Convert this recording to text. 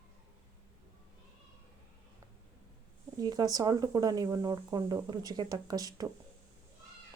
ಈಗ ಸಾಲ್ಟು ಕೂಡ ನೀವು ನೋಡಿಕೊಂಡು ರುಚಿಗೆ ತಕ್ಕಷ್ಟು.